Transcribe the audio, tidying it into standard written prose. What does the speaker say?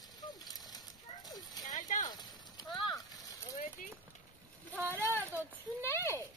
یلدا. ها. آوردی؟ داره دو چونه.